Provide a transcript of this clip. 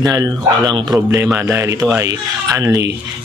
Walang problema dahil ito ay only.